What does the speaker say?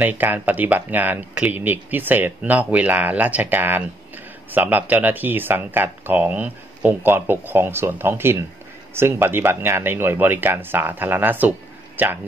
ในการปฏิบัติงานคลินิกพิเศษนอกเวลาราชการ สำหรับเจ้าหน้าที่สังกัดขององค์กรปกครองส่วนท้องถิ่นซึ่งปฏิบัติงานในหน่วยบริการสาธารณสุขจาก